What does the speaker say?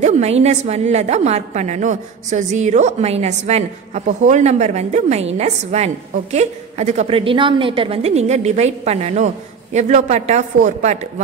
Minus ஒன்ல தான் mark பண்ணணும். ஸோ 0 -1. அப்போ ஹோல் நம்பர் வந்து -1. ஓகே, அதுக்கப்புறம் டினாமினேட்டர் வந்து நீங்கள் டிவைட் பண்ணணும். எவ்வளோ பார்ட்டா? 4 பார்ட்.